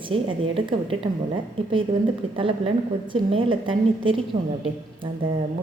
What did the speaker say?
அதை எடுக்க விட்டுட்டேன் போல். இப்போ இது வந்து இப்படி தலைப்பிலன்னு கொதித்து மேலே தண்ணி தெறிக்குங்க. அப்படியே அந்த.